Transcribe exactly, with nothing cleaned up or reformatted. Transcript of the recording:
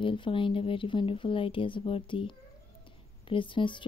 Will find a very wonderful ideas about the Christmas tree.